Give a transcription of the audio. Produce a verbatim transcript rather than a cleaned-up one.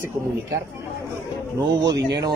Comunicar. No hubo dinero.